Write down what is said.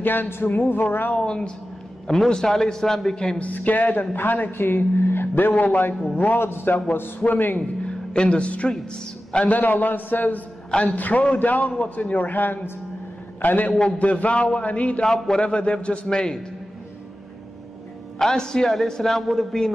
Began to move around. And Musa alayhi salam became scared and panicky. They were like rods that were swimming in the streets. And then Allah says, and throw down what's in your hands, and it will devour and eat up whatever they've just made. Asiya alayhi salam would have been